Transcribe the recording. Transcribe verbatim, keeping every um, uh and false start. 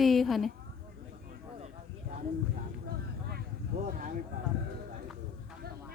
ค่ะเนี่ย